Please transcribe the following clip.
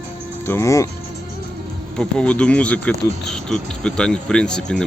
Тому по поводу музики тут питань в принципі немає.